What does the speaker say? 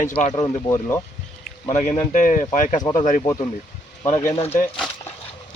Inch water ఉంది బోర్లో. మనకేంటంటే 5 ఎకర్స్ మొత్తం సరిపోతుంది. మనకేంటంటే.